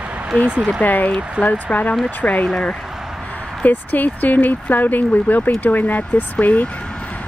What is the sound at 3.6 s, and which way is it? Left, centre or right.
Speech, left.